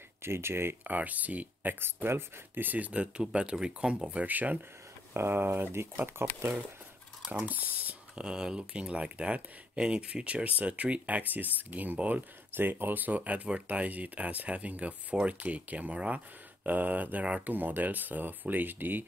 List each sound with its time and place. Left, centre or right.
0.2 s speech: right
0.8 s speech: right
2.0 s speech: right
4.3 s speech: right
5.1 s speech: right
7.4 s speech: right
8.2 s speech: centre; by 19.0 s right